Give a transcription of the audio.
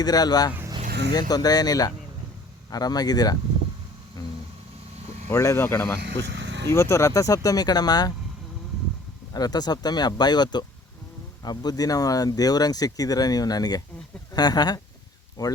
ಇದ್ದೀರಾ ಅಲ್ವಾ? ನಿಮ್ಗೇನು ತೊಂದರೆ ಏನಿಲ್ಲ, ಆರಾಮಾಗಿದ್ದೀರಾ? ಹ್ಞೂ, ಒಳ್ಳೇದು ಕಣಮ್ಮ. ಖುಷಿ. ಇವತ್ತು ರಥಸಪ್ತಮಿ ಕಣಮ್ಮ, ರಥಸಪ್ತಮಿ ಹಬ್ಬ ಇವತ್ತು. ಹಬ್ಬದ ದಿನ ದೇವ್ರಂಗೆ ಸಿಕ್ಕಿದ್ದೀರ ನೀವು ನನಗೆ. ಒಳ್ಳೆ.